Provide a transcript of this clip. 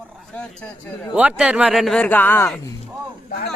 சரி சரி சரி. ஓட்டாருமா ரெண்டு பேருக்கும்.